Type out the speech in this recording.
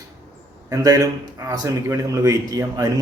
എന്തായാലും ആ സിനിമയ്ക്ക് വേണ്ടി നമ്മൾ വെയിറ്റ് ചെയ്യാം. അതിന്.